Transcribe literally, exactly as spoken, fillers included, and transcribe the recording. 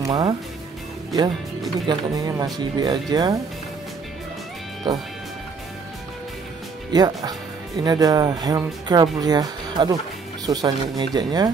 Rumah ya. Ini gantengnya masih B aja. Tuh. Ya, ini ada helm curve ya. Aduh, susah ngejaknya.